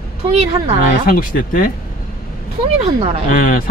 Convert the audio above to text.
통일한 나라요? 삼국시대 때. 통일한 나라요? 예.